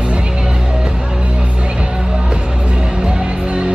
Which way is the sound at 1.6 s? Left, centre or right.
Right.